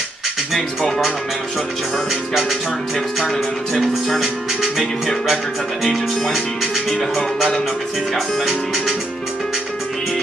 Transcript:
His name's Bo Burnham, man, I'm sure that you heard him. He's got the turntables turning and the tables are turning, making hit records at the age of 20. If you need a hoe, let him know, 'cause he's got plenty. Yeah.